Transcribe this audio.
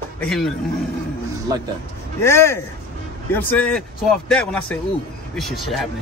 They hit me like that. Yeah. You know what I'm saying? So off that, when I say, ooh, this shit should happen.